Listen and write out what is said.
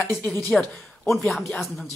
Ist irritiert. Und wir haben die ersten 50